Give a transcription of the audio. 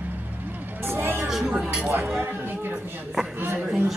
Can't get up and down the stairs.